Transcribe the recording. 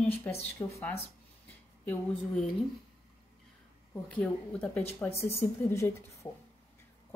Minhas peças que eu faço, eu uso ele, porque o tapete pode ser simples do jeito que for.